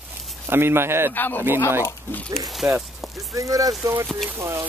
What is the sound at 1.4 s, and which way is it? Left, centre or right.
Speech, right.